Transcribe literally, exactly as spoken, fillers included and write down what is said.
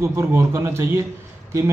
ऊपर गौर करना चाहिए कि मैं।